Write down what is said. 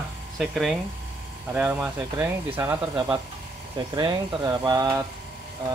Sekring, area rumah sekring. Di sana terdapat sekring, terdapat.